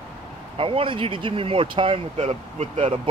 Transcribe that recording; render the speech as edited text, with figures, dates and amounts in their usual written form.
I wanted you to give me more time with that.